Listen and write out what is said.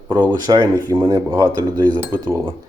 Про лишайники мене багато людей запитувало.